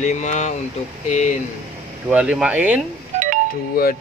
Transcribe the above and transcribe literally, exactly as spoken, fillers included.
Lima untuk in. dua puluh lima in. Dua.